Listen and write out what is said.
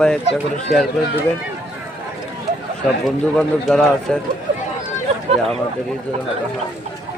একটা করে শেয়ার করে দেবেন সব বন্ধু বান্ধব যারা আছেন, যে আমাদের ঈদুল আযহা।